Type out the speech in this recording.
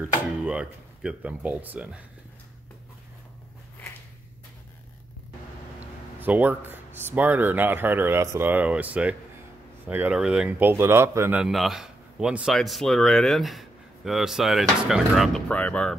To get them bolts in. So work smarter, not harder, that's what I always say. I got everything bolted up, and then one side slid right in. The other side I just kind of grabbed the pry bar.